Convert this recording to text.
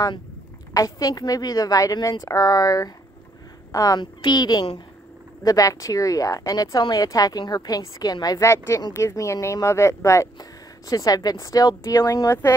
I think maybe the vitamins are feeding the bacteria, and it's only attacking her pink skin. My vet didn't give me a name of it, but since I've been still dealing with it,